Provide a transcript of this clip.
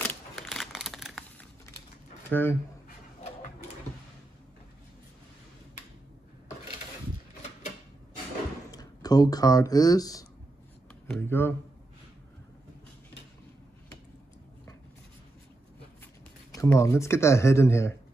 Okay. Code card is, here we go. Come on, let's get that hit in here.